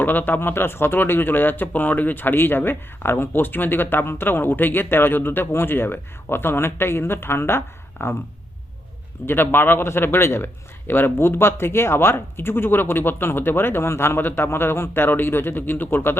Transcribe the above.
কলকাতার তাপমাত্রা 17 ডিগ্রি চলে যাচ্ছে, 15 ডিগ্রি ছাড়িয়ে যাবে। আর এবং পশ্চিমের দিকে তাপমাত্রা উঠে গিয়ে 13-14-তে পৌঁছে যাবে, অর্থাৎ অনেকটাই কিন্তু ঠান্ডা যেটা বাড়ার কথা সেটা বেড়ে যাবে। এবারে বুধবার থেকে আবার কিছু কিছু করে পরিবর্তন হতে পারে। যেমন ধানবাদের তাপমাত্রা এখন 13 ডিগ্রি হচ্ছে, তো কিন্তু কলকাতা।